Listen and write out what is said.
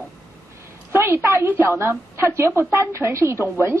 所以大鱼饺呢，它绝不单纯是一种文。